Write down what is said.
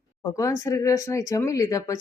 ભગવાન શ્રી કૃષ્ણએ જમી લીધા પછી.